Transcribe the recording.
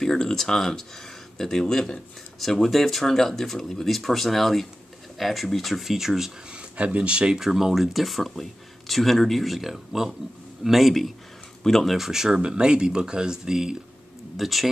Spirit of the times that they live in. So would they have turned out differently? Would these personality attributes or features have been shaped or molded differently 200 years ago? Well, maybe. We don't know for sure, but maybe, because the